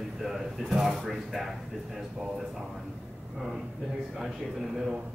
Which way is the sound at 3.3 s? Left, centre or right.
Centre.